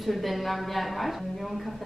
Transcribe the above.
Denilen bir yer var. Yoğun kafe.